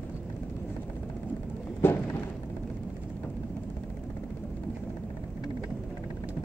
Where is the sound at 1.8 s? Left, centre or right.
Left.